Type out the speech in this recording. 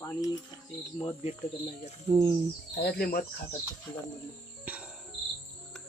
पाणी, ते मध भेटतं त्यांना याच्यातून. त्याच्यातले मध खातात त्या फुलांमधले.